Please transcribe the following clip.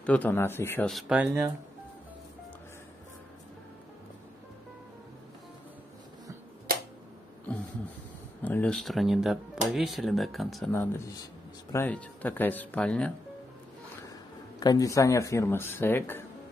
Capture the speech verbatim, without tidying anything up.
Тут у нас еще спальня. Угу. Люстру не до... повесили до конца, надо здесь исправить. Такая спальня. Кондиционер фирмы СЭК.